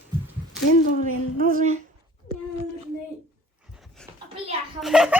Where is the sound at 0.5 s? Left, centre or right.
Left.